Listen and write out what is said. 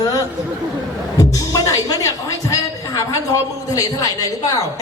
อะ มึงไปไหนมาเนี่ยเขาให้ใช้หาพานทองมึงทะเลถลายไหนหรือเปล่า